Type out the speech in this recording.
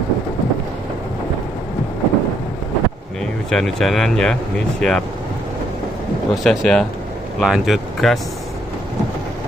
Ini hujan-hujanan ya, ini siap proses ya, lanjut gas.